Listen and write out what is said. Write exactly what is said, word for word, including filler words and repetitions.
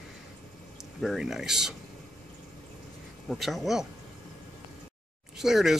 Very nice. Works out well. So there it is.